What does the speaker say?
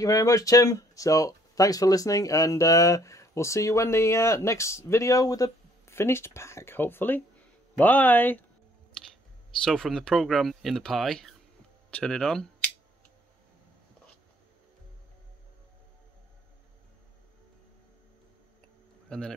You very much, Tim. So thanks for listening, and we'll see you when the next video with a finished pack, hopefully. Bye! So from the program in the Pi, turn it on. And then it